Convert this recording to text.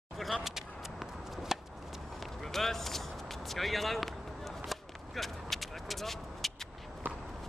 Foot hop. Reverse. Go yellow. Good. Back foot hop.